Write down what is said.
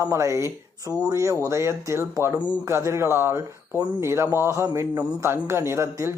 அண்ணாமலை சூரிய உதயத்தில் படும் கதிர்களால் பொன்னிறமாக மின்னும் தங்க நிறத்தில்.